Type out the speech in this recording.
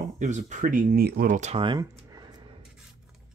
It was a pretty neat little time.